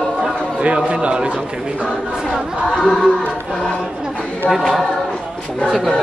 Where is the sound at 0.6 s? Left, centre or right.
Right.